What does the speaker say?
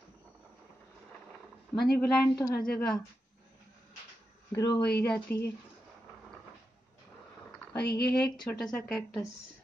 Money plant तो हर जगह grow हो ही जाती है। और ये है एक छोटा सा कैक्टस।